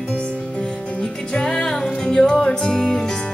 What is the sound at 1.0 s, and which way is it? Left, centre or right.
Music, centre.